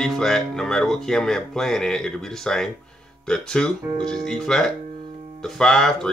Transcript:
G flat, no matter what key I'm in playing in, it'll be the same. The 2, which is E flat. The 5, 3,